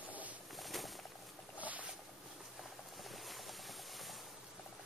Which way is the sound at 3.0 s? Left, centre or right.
Centre.